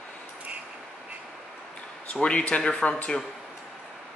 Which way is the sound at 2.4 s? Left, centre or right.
Centre.